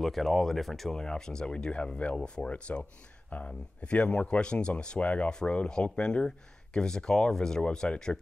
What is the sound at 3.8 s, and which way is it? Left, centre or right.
Speech, left.